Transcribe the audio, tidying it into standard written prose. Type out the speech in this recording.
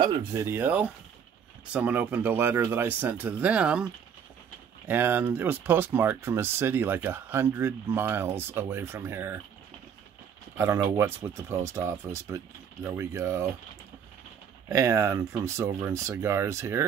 Another video, someone opened a letter that I sent to them, and it was postmarked from a city like 100 miles away from here. I don't know what's with the post office, but there we go. And from Sovereign Cigars here.